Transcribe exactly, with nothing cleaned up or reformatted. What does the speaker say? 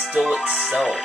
Still itself.